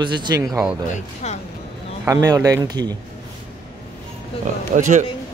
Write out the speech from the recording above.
不是进口的，还没有冷气，而且。